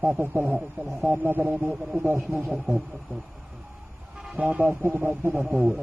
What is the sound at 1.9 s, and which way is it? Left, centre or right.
Speech, right.